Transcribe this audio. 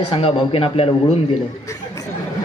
सांगा, भावकीनं आपल्याला उघडून दिलं.